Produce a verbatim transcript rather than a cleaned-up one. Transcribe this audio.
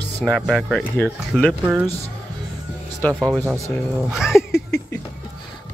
Snapback right here. Clippers. Stuff always on sale.